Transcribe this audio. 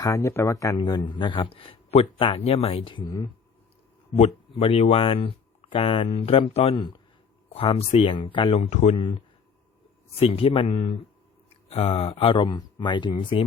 เนี่ยแปลว่าการเงินนะครับ ปุตตะเนี่ยหมายถึง บุตรบริวาร การเริ่มต้น ความเสี่ยง การลงทุน สิ่งที่มัน อารมณ์ หมายถึงสิ่งที่